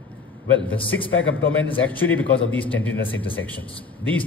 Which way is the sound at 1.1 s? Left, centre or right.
Left.